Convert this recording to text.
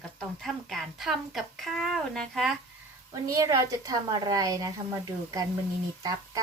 ก็ต้องทำการทำกับข้าวนะคะ วันนี้เราจะทำอะไรนะคะ มาดูกันมื้อนี้นี่ตับไ